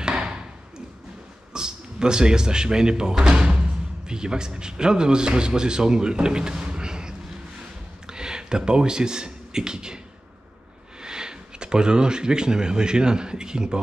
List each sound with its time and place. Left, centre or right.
0.0 s a sound: right
1.5 s a man's voice: centre
11.0 s speech: centre